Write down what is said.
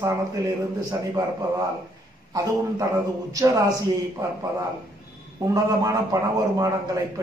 ஸ்தானத்தில் இருந்து சனி பார்ப்பதால், அதுவும் தனது உச்ச ராசியை பார்ப்பதால் உன்னதமான பண வருமானங்களை.